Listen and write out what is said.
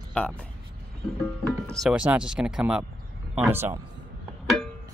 up. So it's not just going to come up on its own.